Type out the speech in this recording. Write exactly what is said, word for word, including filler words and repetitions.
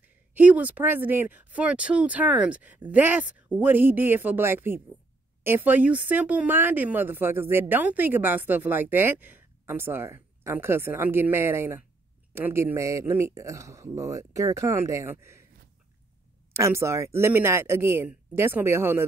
He was president for two terms. That's what he did for black people. And for you simple-minded motherfuckers that don't think about stuff like that, I'm sorry. I'm cussing. I'm getting mad, ain't I? I'm getting mad. Let me, oh, Lord. Girl, calm down. I'm sorry. Let me not, again, that's gonna be a whole nother